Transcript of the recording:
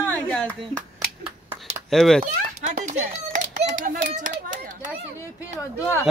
Geldin. Evet. Hatice. O pembe bıçak var ya. Gel seni öpeyim Dua.